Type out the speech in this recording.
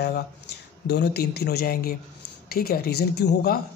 जाएगा, दोनों 3 3 हो जाएंगे, ठीक है। रीज़न क्यों होगा?